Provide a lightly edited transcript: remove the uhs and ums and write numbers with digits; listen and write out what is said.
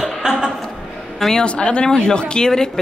Amigos, acá tenemos los quiebres.